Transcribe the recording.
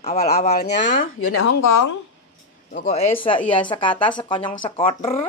Awal-awalnya yo nek Hongkong. Pokoknya ya sekata sekonyong sekoter.